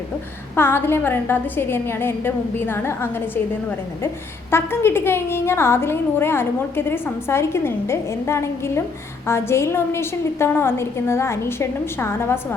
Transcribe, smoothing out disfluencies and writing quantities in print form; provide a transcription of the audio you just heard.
അപ്പോൾ ആദിലയും പറയുന്നുണ്ട് അത് ശരി തന്നെയാണ്, എന്റെ മുമ്പിൽ നിന്നാണ് അങ്ങനെ ചെയ്തതെന്ന് പറയുന്നുണ്ട്. തക്കം കിട്ടിക്കഴിഞ്ഞ് കഴിഞ്ഞാൽ ആദിലയും നൂറെ അനുമോൾക്കെതിരെ സംസാരിക്കുന്നുണ്ട്. എന്താണെങ്കിലും ജയിൽ നോമിനേഷൻ ഇത്തവണ വന്നിരിക്കുന്നത് അനീഷേട്ടനും ഷാനവാസുമാണ്.